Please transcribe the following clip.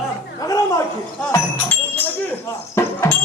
நகரமாக்கி. அதன் பிறகு.